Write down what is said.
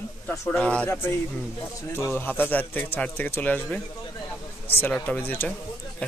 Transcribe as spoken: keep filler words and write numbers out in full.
চারশো টাকার ভিতরে আপনি তো হাতা চার থেকে চার থেকে চলে আসবে। স্যালোয়ারটা হবে যেটা।